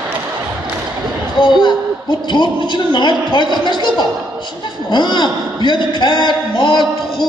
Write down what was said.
توۋا. بۇ تورتنىڭ ئىچىدە ناھايىتى پايدىلىق نەرسىلەر بار. شۇنداقمۇ؟ ھە، بۇ يەردە قەنت، ماي، تۇخۇم،